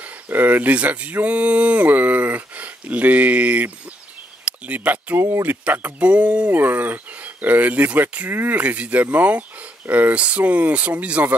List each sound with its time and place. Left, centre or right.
0.3 s speech: right